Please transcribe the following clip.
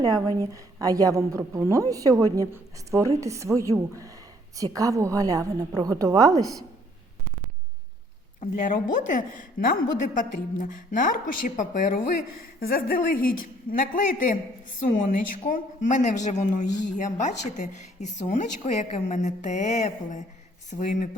Галявині. А я вам пропоную сьогодні створити свою цікаву галявину. Приготувались? Для роботи нам буде потрібно на аркуші паперу ви заздалегідь наклейте сонечко, в мене вже воно є, бачите? І сонечко, яке в мене тепле, своїми